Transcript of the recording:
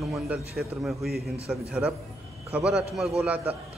अनुमंडल क्षेत्र में हुई हिंसक झड़प। खबर अठमरगोला।